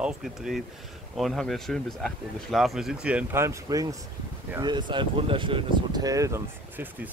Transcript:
Aufgedreht und haben jetzt schön bis 8 Uhr geschlafen. Wir sind hier in Palm Springs. Ja. Hier ist ein wunderschönes Hotel, so ein 50s.